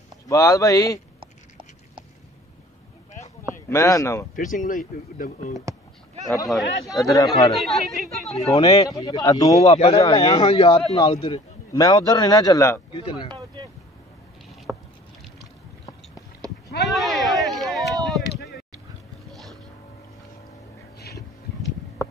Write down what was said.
شہباز بھائی، میں آنا واں۔ فیر سنگل ہوئی۔ آ پھڑ، ایدھر آ پھڑ۔ سوہنے، آ دو واپس آنیاں۔ ہاں یار، توں نال اودھر۔ میں اودھر نہیں نا چلا۔ کدھر چلنا؟